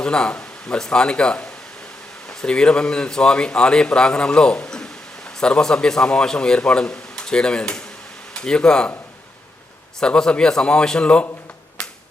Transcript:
రోజున మరి స్థానిక శ్రీ వీరబ్రహ్మేంద్ర స్వామి ఆలయ ప్రాంగణంలో సర్వసభ్య సమావేశం ఏర్పాటు చేయడమైనది. ఈ యొక్క సర్వసభ్య సమావేశంలో.